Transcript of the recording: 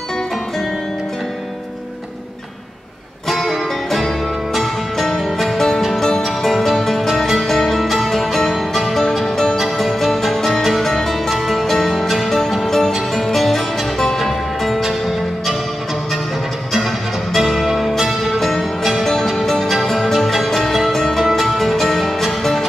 (no speech)